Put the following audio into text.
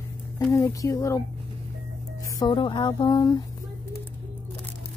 And then the cute little photo album.